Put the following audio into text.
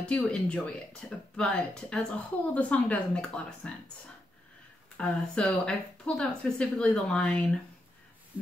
Do enjoy it, but as a whole, the song doesn't make a lot of sense. So I've pulled out specifically the line,